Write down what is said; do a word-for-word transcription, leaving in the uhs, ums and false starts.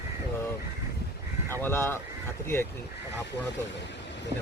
अ, आम्हाला खात्री आहे की हा पूर्णत्वास जाईल. धन्यवाद.